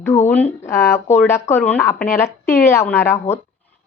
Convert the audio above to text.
धुवून कोरडा करून आपण याला तीळ लावणार आहोत.